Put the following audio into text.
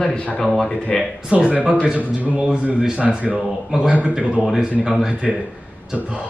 なり車間を空けて。そうですね、バックでちょっと自分もうずうずしたんですけど、まあ、500ってことを冷静に考えて、ちょっと。